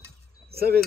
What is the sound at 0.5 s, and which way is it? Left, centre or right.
Speech, right.